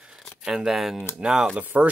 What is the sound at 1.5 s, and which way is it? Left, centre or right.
Speech, right.